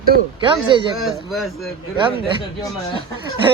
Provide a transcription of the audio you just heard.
કેમ છે જેકભાઈ? બસ. કેમ ને?